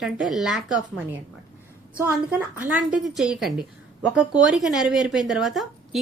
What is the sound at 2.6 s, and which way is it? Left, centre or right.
Speech, centre.